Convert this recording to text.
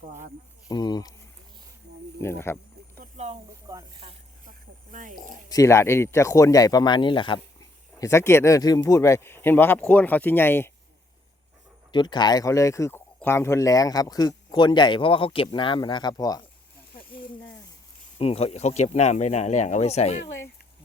ก่อน อืมนี่นะครับ ทดลองดูก่อนค่ะสัก6 ไร่ ศิลาดเอดิตจะโคนใหญ่ประมาณนี้แหละครับ เห็นสังเกตเออที่ผมพูดไป เห็นบอกครับโคนเขาสิใหญ่จุดขายเขาเลยคือความทนแรงครับ คือโคนใหญ่เพราะว่าเขาเก็บน้ำอะนะครับพ่อ เขาอิ่มน้ เขาเก็บน้ำไว้หน้าแรงเอาไว้ใส่ มากเลย